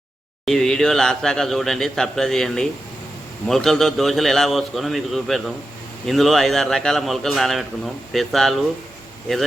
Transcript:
ఈ video last దాకా చూడండి, సబ్స్క్రైబ్ చేయండి. మొలకలతో దోశలు ఎలా పోసుకోనో మీకు చూపెడతాం. ఇందులో 5-6 రకాల మొలకలు నానబెట్టుకుందాం. పెసాలు, ఎర్ర.